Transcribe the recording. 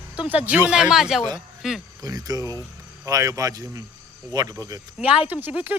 तुमचा जीव नाही आहे बरं माझ्यावर. का? पण इथं आहे माझी वाट बघत. मी आई तुमची भेटली.